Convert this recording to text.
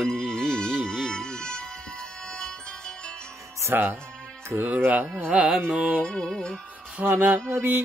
に桜の花火。